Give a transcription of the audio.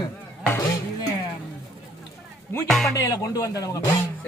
இது மூங்கி பண்டையில கொண்டு வந்தது அவங்க.